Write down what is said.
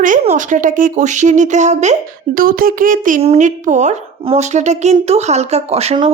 মশলাটাকে কষিয়ে নিতে হবে। 2 থেকে 3 মিনিট পর মশলাটা কিন্তু হালকা কষানো।